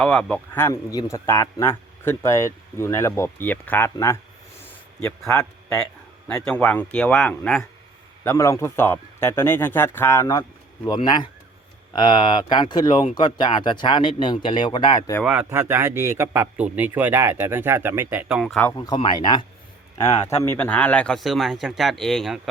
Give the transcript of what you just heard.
ว่าบอกห้ามยืมสตาร์ทนะ ขึ้นไปอยู่ในระบบเหยียบคลัตช์นะ เหยียบคลัตช์แตะในจังหวะเกียร์ว่างนะ แล้วมาลองทดสอบ แต่ตอนนี้ช่างชาติคาน็อตหลวมนะ การขึ้นลงก็จะอาจจะช้านิดนึงจะเร็วก็ได้ แต่ว่าถ้าจะให้ดีก็ปรับตูดนี้ช่วยได้ แต่ช่างชาติจะไม่แตะต้องเขาของเขาใหม่นะ ถ้ามีปัญหาอะไรเขาซื้อมาให้ช่างชาติเองก็